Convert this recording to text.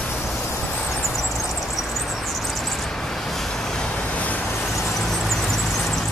(no speech)